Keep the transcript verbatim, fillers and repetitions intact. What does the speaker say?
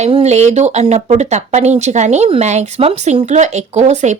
Time లేదు అన్నప్పుడు తప్పనించి కానీ మ్యాక్సిమం సింక్లో ఎక్కువసేపు.